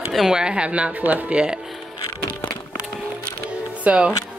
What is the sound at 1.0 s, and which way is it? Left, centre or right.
Speech, right.